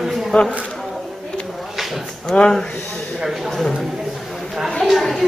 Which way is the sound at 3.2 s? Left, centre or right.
Centre.